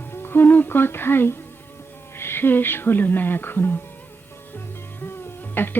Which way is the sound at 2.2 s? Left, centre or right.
Left.